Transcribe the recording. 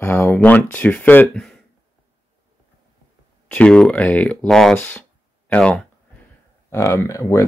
want to fit to a loss L, where